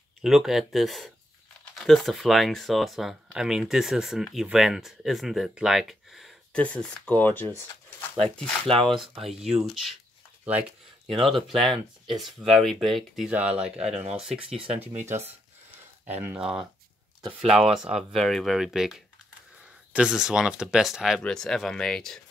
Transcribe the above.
Look at this. This is the flying saucer. I mean, this is an event, isn't it? Like, this is gorgeous. Like, these flowers are huge. Like, you know, the plant is very big. These are like, I don't know, 60 centimeters. And the flowers are very, very big. This is one of the best hybrids ever made.